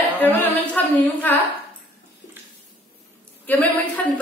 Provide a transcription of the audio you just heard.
Cameraman sabni wngkha. Cameraman sabni.